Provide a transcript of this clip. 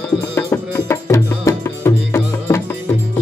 (no speech)